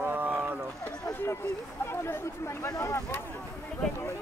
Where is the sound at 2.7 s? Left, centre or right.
Left.